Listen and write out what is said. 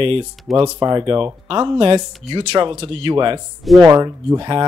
Wells Fargo, unless you travel to the US or you have